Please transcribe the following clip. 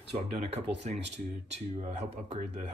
So I've done a couple things to help upgrade the